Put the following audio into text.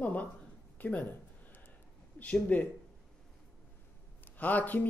Ama kime ne? Şimdi hakim.